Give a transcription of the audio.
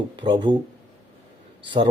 ప్రభు.